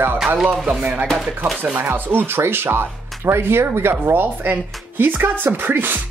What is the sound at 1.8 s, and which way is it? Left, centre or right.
A woman's voice, right.